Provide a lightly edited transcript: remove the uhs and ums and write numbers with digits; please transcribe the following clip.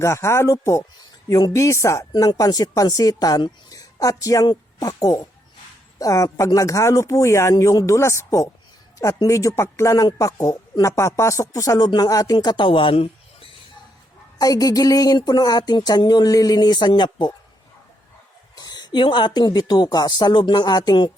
Naghahalo po yung bisa ng pansit-pansitan at yung pako. Pag naghalo po yan, yung dulas po at medyo pakla ng pako, napapasok po sa loob ng ating katawan, ay gigilingin po ng ating tiyan yun, lilinisan niya po yung ating bituka sa loob ng ating